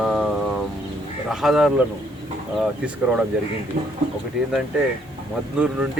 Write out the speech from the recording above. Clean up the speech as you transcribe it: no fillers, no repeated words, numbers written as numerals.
రహదారులను తీసుకురావడం జరిగింది. ఒకటి ఏంటంటే మద్నూరు నుండి